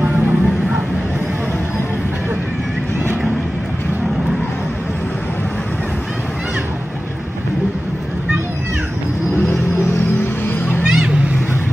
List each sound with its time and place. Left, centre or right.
0.1 s vehicle: right
10.5 s music: left
10.9 s vehicle: centre